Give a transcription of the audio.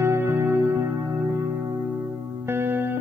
(no speech)